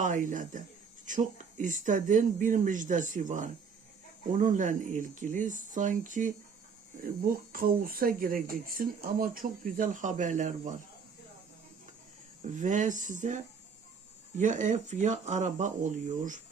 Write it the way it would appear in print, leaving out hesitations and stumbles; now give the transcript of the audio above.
Ailede çok istediğin bir müjdesi var. Onunla ilgili sanki bu kaosa gireceksin ama çok güzel haberler var. Ve size ya ev ya araba oluyor.